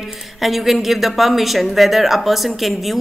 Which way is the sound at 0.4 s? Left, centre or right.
Centre.